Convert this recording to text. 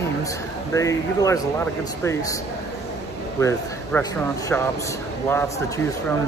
They utilize a lot of good space with restaurants, shops, lots to choose from.